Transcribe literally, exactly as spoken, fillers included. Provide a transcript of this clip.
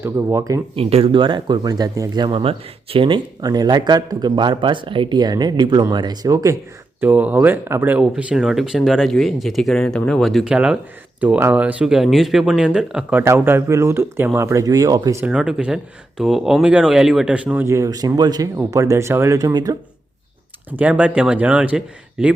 તો કે walk in interview દ્વારા, કોઈપણ જાતની એક્ઝામ આમાં છે નહીં. અને લાયકાત તો કે બાર પાસ, આઈટીઆઈ અને ડિપ્લોમા રહેશે. ઓકે, તો હવે આપણે ઓફિશિયલ નોટિફિકેશન દ્વારા જોઈએ, જેથી કરીને તમને વધુ ખ્યાલ આવે. તો આ શું કહેવાય, ન્યૂઝપેપરની અંદર કટ આઉટ આપેલું હતું, તેમાં આપણે જોઈએ ઓફિશિયલ નોટિફિકેશન. તો ઓમેગાનો એલિવેટર્સનો જે સિમ્બોલ છે ઉપર દર્શાવેલો છે મિત્રો. ત્યારબાદ તેમાં જણાવેલ છે લિફ્ટ.